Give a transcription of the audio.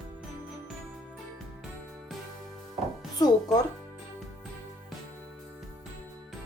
Цукор.